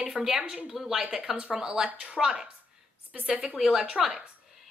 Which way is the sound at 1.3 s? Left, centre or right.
Right.